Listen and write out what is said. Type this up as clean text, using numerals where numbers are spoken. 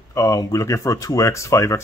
We're looking for a 2x, 5x,